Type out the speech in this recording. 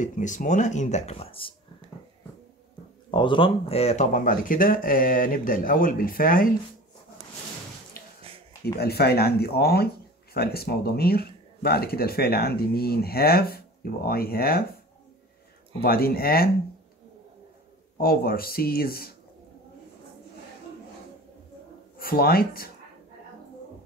Miss منى in the class. عذرا، طبعا بعد كده نبدأ الأول بالفاعل. يبقى الفاعل عندي I، الفاعل اسمه ضمير. بعد كده الفعل عندي مين؟ Have، يبقى I have، وبعدين an overseas flight.